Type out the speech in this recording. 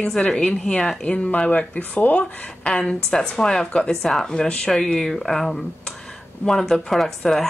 Things that are in here in my work before, and that's why I've got this out. I'm going to show you one of the products that I